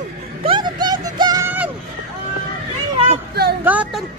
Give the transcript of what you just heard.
Cotton candy can! Cotton.